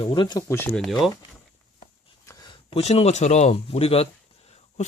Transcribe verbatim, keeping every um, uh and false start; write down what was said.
오른쪽 보시면요. 보시는 것처럼 우리가.